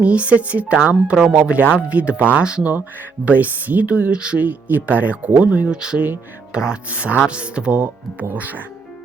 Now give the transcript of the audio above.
Місяці там промовляв відважно, бесідуючи і переконуючи про Царство Боже.